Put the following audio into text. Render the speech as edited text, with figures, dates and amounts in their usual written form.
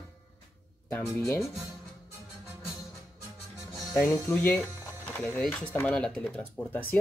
También incluye lo que les he dicho, esta mano de la teletransportación.